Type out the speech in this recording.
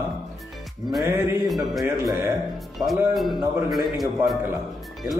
மேரி என்ற பெயர்ல பல நபர்களை நீங்க பார்க்கலாம்.